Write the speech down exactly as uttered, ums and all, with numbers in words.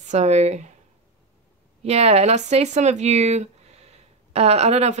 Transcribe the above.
So, yeah, and I see some of you, uh, I don't know if